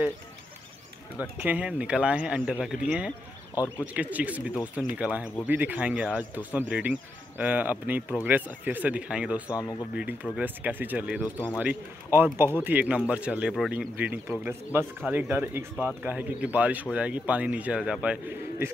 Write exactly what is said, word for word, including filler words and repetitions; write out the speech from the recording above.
रखे हैं, निकल आए हैं, अंडे रख दिए हैं और कुछ के चिक्स भी दोस्तों निकल आए हैं, वो भी दिखाएंगे आज दोस्तों। ब्रीडिंग अपनी प्रोग्रेस फिर से दिखाएंगे दोस्तों आप लोगों को, ब्रीडिंग प्रोग्रेस कैसी चल रही है दोस्तों हमारी। और बहुत ही एक नंबर चल रही है breeding breeding progress. बस खाली डर इस बात का है क्योंकि बारिश हो जाएगी, पानी नीचे आ जा पाए इस।